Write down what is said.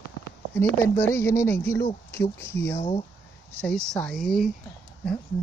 อันนี้เป็นเบอร์รี่ชนิดหนึ่งที่ลูกเขียวๆ ใสๆนะ